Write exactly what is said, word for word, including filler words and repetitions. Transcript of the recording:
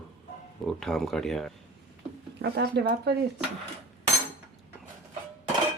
ઠામ કાઢ્યા. આ તો આપણે વાપરીએ જ છે.